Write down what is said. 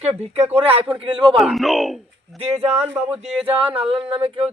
ভিক্ষা করে আইফোন কিনে নেবো বাড়া। দিয়ে যান বাবু, দিয়ে যান, আল্লাহর নামে কেউ।